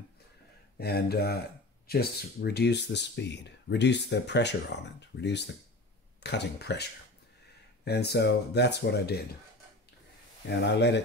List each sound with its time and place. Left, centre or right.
0.7 s speech: left
7.8 s speech: left
10.6 s speech: left